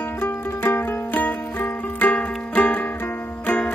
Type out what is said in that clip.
(no speech)